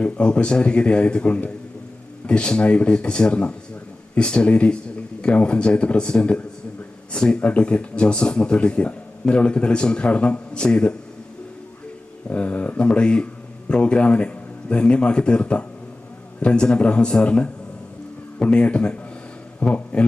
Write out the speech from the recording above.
ഔപചാരികതയായതുകൊണ്ട് അധ്യക്ഷനായി ഇവിടെ എത്തിച്ചേർന്ന ഈസ്റ്റ് എളേരി ഗ്രാമപഞ്ചായത്ത് പ്രസിഡന്റ് ശ്രീ അഡ്വക്കേറ്റ് ജോസഫ് മുത്തോലിക്ക് നിലവിളക്ക് തെളിച്ച് ഉദ്ഘാടനം ചെയ്ത് നമ്മുടെ ഈ പ്രോഗ്രാമിനെ ധന്യമാക്കി തീർത്ത രഞ്ജൻ അബ്രാഹം സാറിന്, ഉണ്ണിയേട്ടന്, അപ്പോൾ.